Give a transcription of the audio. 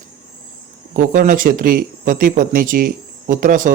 गोकर्ण क्षेत्री पती पत्नीची पुत्रासह.